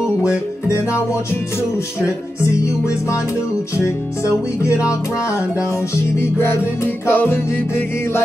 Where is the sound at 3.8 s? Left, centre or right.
Left.